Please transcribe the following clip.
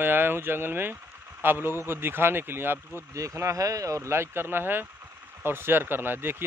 मैं आया हूँ जंगल में आप लोगों को दिखाने के लिए। आपको देखना है और लाइक करना है और शेयर करना है। देखिए।